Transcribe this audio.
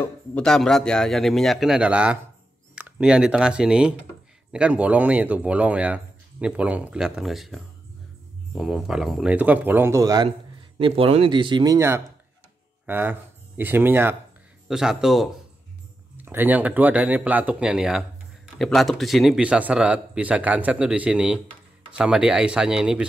Putaran berat ya, yang diminyakin adalah ini yang di tengah sini. Ini kan bolong nih, itu bolong ya. Ini bolong kelihatan guys ya. Ngomong palang. Nah itu kan bolong tuh kan. Ini bolong ini diisi minyak. Nah, isi minyak itu satu. Dan yang kedua adalah ini pelatuknya nih ya. Ini pelatuk di sini bisa seret, bisa gancet tuh di sini. Sama di aisanya ini bisa.